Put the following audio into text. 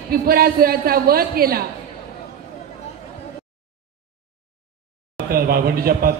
त्रिपुरासुराचा वध केला. वाळवंटीच्या पात्र.